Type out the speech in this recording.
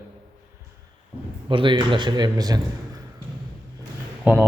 Burada yerləşir evimizin qonaq.